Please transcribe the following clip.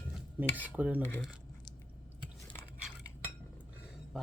Mix করে নেব।